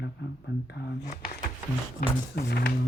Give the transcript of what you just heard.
rakkhaṃ bandhāmi sabbaso.